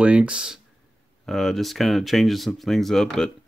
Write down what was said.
Links, just kind of changing some things up, but.